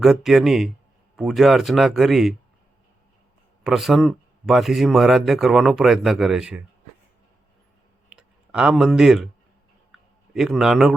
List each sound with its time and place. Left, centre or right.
0.0 s a man's voice: centre
3.6 s a man's voice: centre
8.1 s speech: centre
10.3 s a man's voice: centre